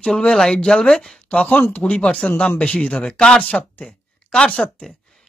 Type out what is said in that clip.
চলবে, লাইট জ্বালবে, তখন 20% দাম বেশি দিতে হবে। কার স্বার্থে? কার স্বার্থে?